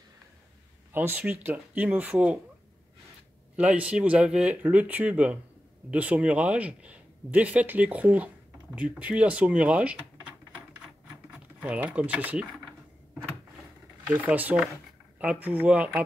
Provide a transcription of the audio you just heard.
Ensuite, il me faut, là ici vous avez le tube de saumurage. Défaites l'écrou du puits à saumurage. Voilà, comme ceci. De façon à pouvoir